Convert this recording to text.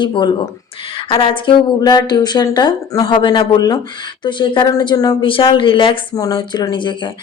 বলবো। আর আজকেও বুবলার টিউশনটা হবে না বললো, তো সেই কারণের জন্য বিশাল রিল্যাক্স মনে হচ্ছিলো নিজেকে।